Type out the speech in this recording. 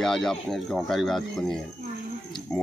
आज आपने इस गाँव का बात कोनी है।